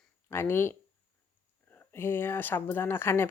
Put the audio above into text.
आणि हे साबुदाणा खाण्या.